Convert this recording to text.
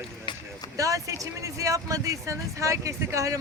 Daha seçiminizi yapmadıysanız herkesi kahraman.